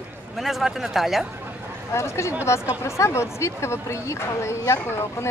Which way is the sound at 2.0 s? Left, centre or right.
Left.